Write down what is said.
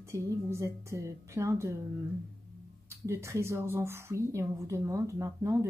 Vous êtes plein de trésors enfouis et on vous demande maintenant de